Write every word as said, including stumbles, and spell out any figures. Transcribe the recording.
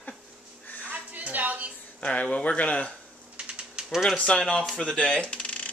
I have two of the doggies. All right. Well, we're gonna we're gonna sign off for the day.